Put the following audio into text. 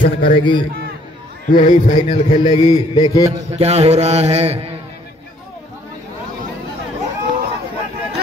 करेगी, वही फाइनल खेलेगी। देखिए क्या हो रहा है।